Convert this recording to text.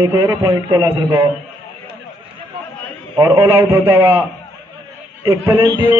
एक और पॉइंट कोलासर को और ऑल आउट होता हुआ एक पेनल्टी।